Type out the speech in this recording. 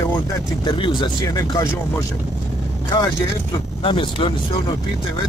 Evo dati intervju za CNN, kaže on može. Kaže, eto, namjestili oni sve ono, pitaju,